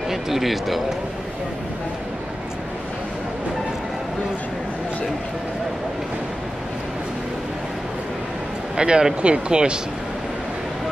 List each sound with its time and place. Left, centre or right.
0.1 s speech: centre
8.7 s speech: right